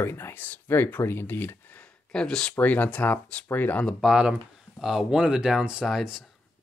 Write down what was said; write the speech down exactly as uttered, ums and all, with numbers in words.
Very nice. Very pretty indeed. Kind of just sprayed on top, sprayed on the bottom. Uh, one of the downsides,